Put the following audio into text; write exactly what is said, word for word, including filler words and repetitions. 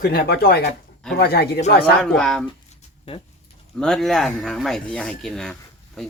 ขึ้นให้บ่จ้อยกันเพิ่นว่าจะให้กินเรียบร้อยสามขวด ว่า เมิดแล้วหางไม้ที่ยังให้กินนะเพิ่น